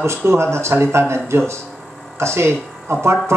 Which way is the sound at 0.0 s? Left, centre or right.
Right.